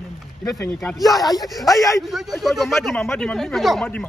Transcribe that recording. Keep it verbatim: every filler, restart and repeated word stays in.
I bɛ fɛ k'i kan tigɛ. Ya ayi ayi ayi. Jɔ jɔ, n b'a d'i ma, n b'a d'i ma, min bɛ n bolo n b'a d'i ma.